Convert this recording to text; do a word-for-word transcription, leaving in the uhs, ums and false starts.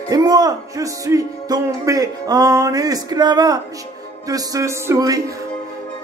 Et moi, je suis tombé en esclavage de ce sourire.